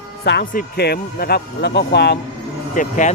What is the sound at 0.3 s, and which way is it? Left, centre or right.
A man's voice, left.